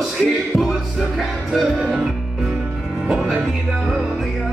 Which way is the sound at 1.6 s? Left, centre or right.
Centre.